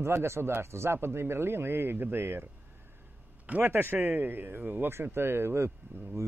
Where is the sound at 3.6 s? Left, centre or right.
Right.